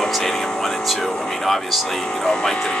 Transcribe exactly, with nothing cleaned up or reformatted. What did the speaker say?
Rotating him one and two. I mean, obviously, you know, Mike did a